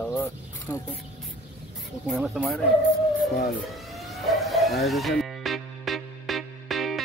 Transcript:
¿Cómo se llama esta madre? ¿Cuál? Ah, ese es el.